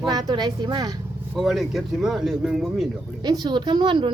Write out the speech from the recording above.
ว่าตัวใดสิมา เพราะว่าเลข 7 สิมา เลข 1 บ่มีดอกเลข เป็นสูตรคำนวณ